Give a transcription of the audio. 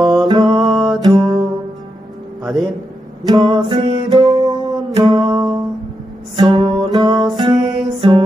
لا دو، بعدين لا سي دو لا صول لا سي صول.